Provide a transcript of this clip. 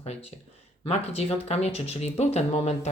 Słuchajcie. Maki dziewiątka mieczy, czyli był ten moment.